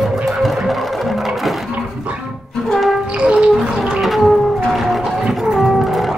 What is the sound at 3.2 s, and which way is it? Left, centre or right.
Music, right.